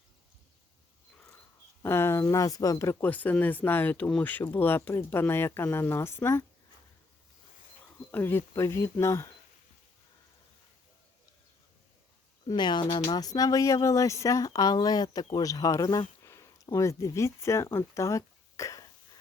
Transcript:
Назва абрикоси не знаю, тому що була придбана як ананасна. Відповідно, не ананасна виявилася, але також гарна. Ось дивіться, отак.